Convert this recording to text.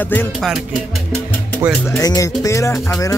Del parque. Pues en espera a ver.